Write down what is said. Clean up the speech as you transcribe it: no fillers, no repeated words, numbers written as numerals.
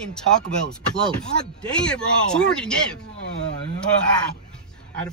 Taco Bell is closed. God dang it, bro. So what are we gonna give? I had a